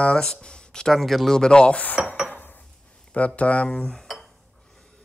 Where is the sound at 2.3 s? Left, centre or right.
Left.